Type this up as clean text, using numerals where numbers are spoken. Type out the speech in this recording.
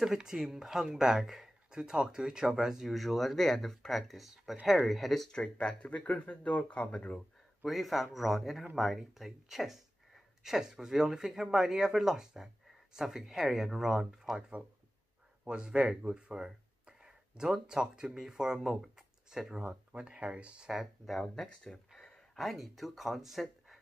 Of the team hung back to talk to each other as usual at the end of practice, but Harry headed straight back to the Gryffindor common room, where he found Ron and Hermione playing chess. Chess was the only thing Hermione ever lost at, something Harry and Ron thought was very good for her. "Don't talk to me for a moment," said Ron when Harry sat down next to him. "I need to concentrate.